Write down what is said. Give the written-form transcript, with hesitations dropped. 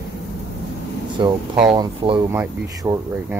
So pollen flow might be short right now.